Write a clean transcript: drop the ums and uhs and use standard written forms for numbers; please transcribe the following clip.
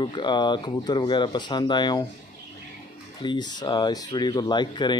कबूतर वगैरह पसंद आए हों, प्लीज़ इस वीडियो को लाइक करें।